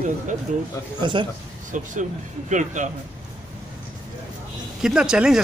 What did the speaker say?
हाँ सर, सबसे डिफिकल्ट काम है। कितना चैलेंज है।